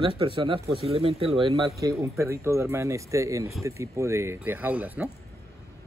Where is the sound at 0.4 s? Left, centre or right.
Right.